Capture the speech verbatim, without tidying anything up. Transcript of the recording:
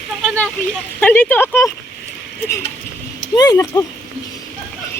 Nandito ako. Ay, nako.